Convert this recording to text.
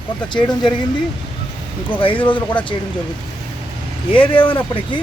కొంత చేయడం జరిగింది. ఇంకొక 5 రోజులు కూడా చేయడం జరుగుతుంది. ఏదేమైనప్పటికీ.